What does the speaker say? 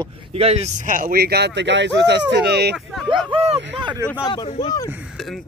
You guys, we got the guys with us today. Mario number one.